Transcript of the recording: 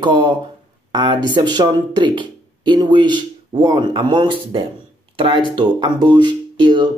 Call a deception trick in which one amongst them tried to ambush ill.